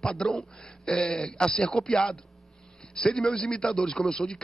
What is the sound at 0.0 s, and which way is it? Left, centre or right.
A man's voice, centre.